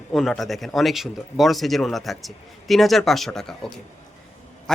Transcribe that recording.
ওড়নাটা দেখেন অনেক সুন্দর, বড় সাইজের ওড়না থাকছে, 3500 টাকা। ওকে।